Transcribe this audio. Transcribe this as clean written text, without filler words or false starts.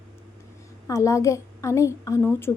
అలాగే అని అను.